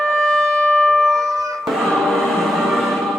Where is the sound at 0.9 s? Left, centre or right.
Centre.